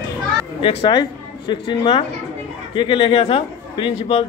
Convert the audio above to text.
Exercise 16 मा के के लेखेको छ? प्रिन्सिपल।